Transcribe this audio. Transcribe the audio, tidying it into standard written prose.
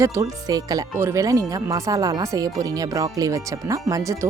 மஞ்சத்தூள் சேர்க்கலை. ஒருவேளை நீங்கள் மசாலாலாம் செய்ய போகிறீங்க ப்ராக்கோலி வச்சு அப்படின்னா மஞ்சத்தூள்.